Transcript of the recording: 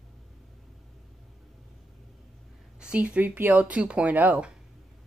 C-3PO 2.0.